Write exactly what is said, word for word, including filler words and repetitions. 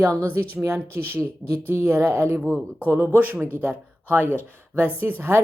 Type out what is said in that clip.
Yalnız içmeyen kişi gittiği yere eli bu kolu boş mu gider? Hayır. Ve siz her